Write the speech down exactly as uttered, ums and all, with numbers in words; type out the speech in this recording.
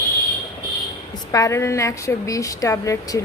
Spirulina একশো বিশ tablet ছিল।